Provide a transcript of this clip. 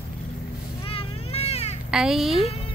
Ai.